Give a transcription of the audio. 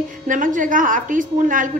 नमक जाएगा half tea spoon, लाल।